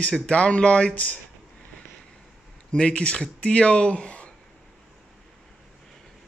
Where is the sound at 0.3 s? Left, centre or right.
Left.